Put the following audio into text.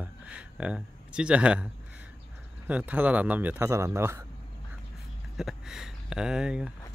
예, 진짜 타산 안 납니다. 타산 안 나와. 아이고.